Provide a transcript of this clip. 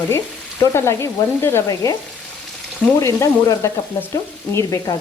ನೋಡಿ, ಟೋಟಲಾಗಿ ಒಂದು ರವೆಗೆ 3ರಿಂದ 3.5 ಕಪ್ನಷ್ಟು ನೀರು ಬೇಕಾಗುತ್ತೆ.